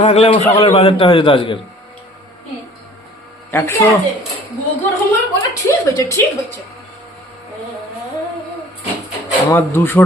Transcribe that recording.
থাকলে আমার সকালের বাজারটা হয়ে যেত আজকের। 100 ঠিক হয়েছে, ঠিক হয়েছে। আমার 200।